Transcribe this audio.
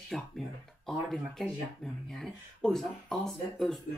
Yapmıyorum. Ağır bir makyaj yapmıyorum yani. O yüzden az ve öz ürün.